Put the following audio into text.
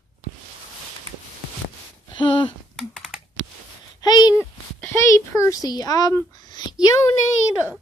Hey, Percy, you need